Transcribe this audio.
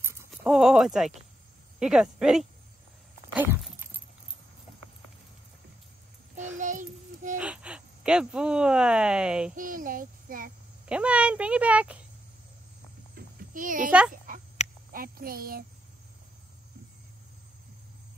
Oh, it's like, here goes. Ready? Lay down. He likes it. Good boy. He likes it. Come on, bring it back. He likes it. I play it.